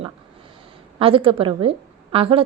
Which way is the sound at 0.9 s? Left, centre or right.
Centre.